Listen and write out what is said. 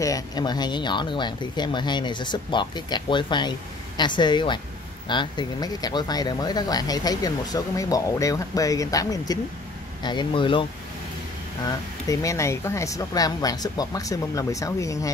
Khe M2 nhỏ nhỏ nữa các bạn. Thì khe M2 này sẽ support cái card wifi AC các bạn. Đó, thì mấy cái card wifi đời mới đó các bạn hay thấy trên một số cái máy bộ Dell HP Gen 8, Gen 9, Gen 10 luôn. Đó, thì main này có hai slot RAM các bạn, support maximum là 16 GB x 2.